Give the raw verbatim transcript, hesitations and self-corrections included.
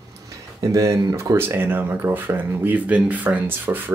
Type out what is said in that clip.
And then, of course, Anna, my girlfriend. We've been friends for forever.